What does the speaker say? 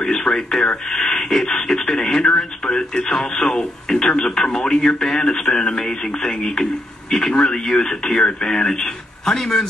Is right there. It's been a hindrance, but it's also, in terms of promoting your band, it's been an amazing thing. You can really use it to your advantage. Honeymoon.